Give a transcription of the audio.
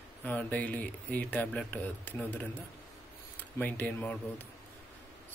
Daily ಈ tablet ತಿನ್ನೋದ್ರಿಂದ maintain ಮಾಡ್ಬೋದು.